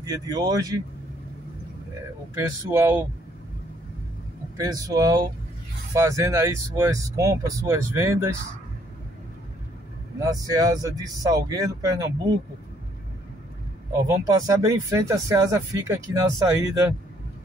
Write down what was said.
Dia de hoje, o pessoal fazendo aí suas compras, suas vendas na Ceasa de Salgueiro, Pernambuco. Ó, vamos passar bem em frente, a Ceasa fica aqui na saída.